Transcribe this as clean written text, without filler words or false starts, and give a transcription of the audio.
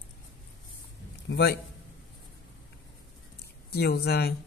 Vậy chiều dài.